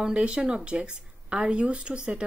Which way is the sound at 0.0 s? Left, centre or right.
Right.